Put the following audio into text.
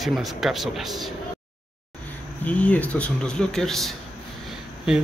Cápsulas. Y estos son los lockers.